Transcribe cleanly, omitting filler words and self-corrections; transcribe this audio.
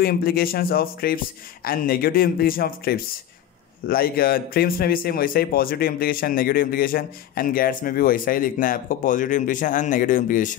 Implications of TRIPS and negative implication of TRIPS. Like TRIMS में भी same वैसा ही positive implication, negative implication, and GATS में भी वैसा ही लिखना है आपको, positive implication and negative implication.